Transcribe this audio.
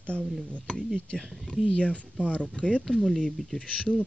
Ставлю, вот видите, и я в пару к этому лебедю решила.